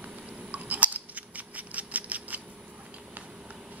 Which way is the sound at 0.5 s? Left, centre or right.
Right.